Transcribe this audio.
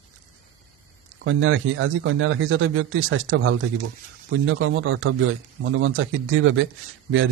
কন্যা ৰাশি। আজি কন্যা ৰাশিজাত ব্যক্তিৰ স্বাস্থ্য ভাল থাকিব। পুণ্যকৰ্মত অৰ্থ ব্যয়। মনোবাঞ্ছা সিদ্ধিৰ বাবে।